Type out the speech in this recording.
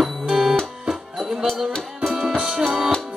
Talking about the revolution.